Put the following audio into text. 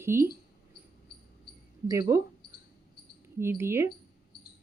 ঘি দেব। ঘি দিয়ে।